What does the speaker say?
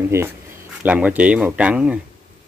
Thì làm cái chỉ màu trắng.